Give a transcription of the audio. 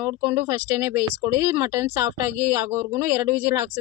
ನೋಡಿಕೊಂಡು ಫಸ್ಟೇನೆ ಬೇಯಿಸ್ಕೊಳ್ಳಿ. ಮಟನ್ ಸಾಫ್ಟಾಗಿ ಆಗೋವರೆಗೂ 2 ವಿಜಿಲ್ ಹಾಕ್ಸಿ.